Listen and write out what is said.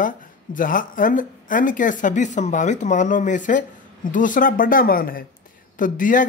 जहां n के सभी संभावित मानों में से दूसरा बड़ा मान है। तो दिया।